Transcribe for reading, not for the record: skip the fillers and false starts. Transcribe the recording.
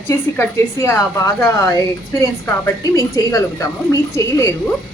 చేసి కట్ చేసి బాగా ఎక్స్పీరియన్స్ కాబట్టి మేము చేయగలుగుతాము, మీరు చేయలేరు.